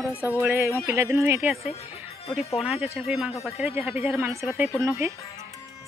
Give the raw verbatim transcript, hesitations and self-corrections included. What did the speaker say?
ସବୁବେଳେ ମୋ ପିଲାଦିନୁ ଏଇଠି ଆସେ। ଏଠି ପଣା ଯଚା ହୁଏ ମାଆଙ୍କ ପାଖରେ, ଯାହା ବି ଯାହାର ମାନସିକ ଥାଏ ପୂର୍ଣ୍ଣ ହୁଏ।